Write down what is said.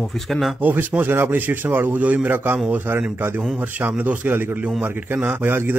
Office कान्या। Office पहुंच कर अपनी सीट संभालू हूँ, जो भी मेरा काम हो वो सारा निपटा दूँ हूँ। और शाम ने दोस्त के लिकड़ लियूँ हूँ मार्केट कान्या। भाई आज की।